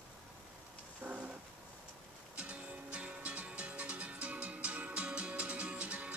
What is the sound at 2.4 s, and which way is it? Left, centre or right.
Music, right.